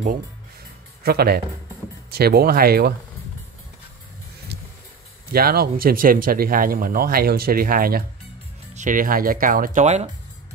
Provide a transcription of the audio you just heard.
4 rất là đẹp. Xe 4 nó hay quá. Giá nó cũng xem series 2 nhưng mà nó hay hơn series 2 nha. Series 2 giá cao nó chói lắm.